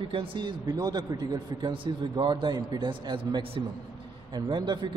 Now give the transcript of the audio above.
Frequency is below the critical frequencies, we got the impedance as maximum, and when the